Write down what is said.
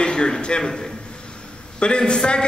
Figure to Timothy. But in 2